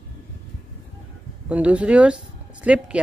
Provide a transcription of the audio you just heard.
दूसरी ओर स्लिप किया।